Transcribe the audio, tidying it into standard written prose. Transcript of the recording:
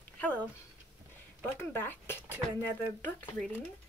Hello, welcome back to another book reading.